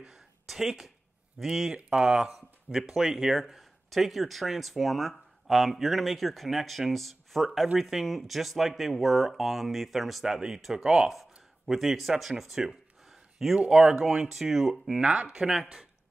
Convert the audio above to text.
Take the plate here, take your transformer. You're gonna make your connections for everything just like they were on the thermostat that you took off, with the exception of two. You are going to not connect